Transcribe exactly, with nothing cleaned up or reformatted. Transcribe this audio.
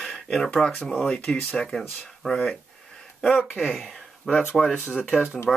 In approximately two seconds, right? Okay, but that's why this is a test environment.